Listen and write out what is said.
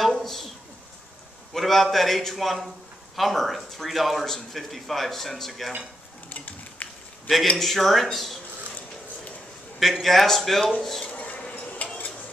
Bills? What about that H1 Hummer at $3.55 a gallon? Big insurance? Big gas bills?